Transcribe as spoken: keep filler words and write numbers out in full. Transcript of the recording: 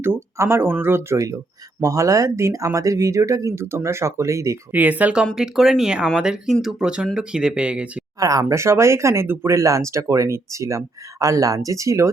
আমার অনুরোধ রইল, মহালয়ার দিন আমাদের ভিডিওটা কিন্তু তোমরা সকলেই দেখো। রিহার্সাল কমপ্লিট করে নিয়ে আমাদের কিন্তু প্রচণ্ড খিদে পেয়ে গেছে, আর আমরা সবাই এখানে দুপুরের লাঞ্চটা করে নিচ্ছিলাম। আর লাঞ্চে ছিল।